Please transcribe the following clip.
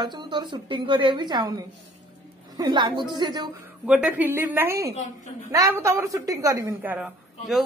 ମୁଁ ତୋର ସୁଟିଂ କରିବା ବି ଚାହୁଁନି। ଲାଗୁଛି ସେ ଯୋଉ ଗୋଟେ ଫିଲ୍ମ ନାହିଁ ନା, ମୁଁ ତମର ସୁଟିଂ କରିବିନି। କାର ଯୋଉ।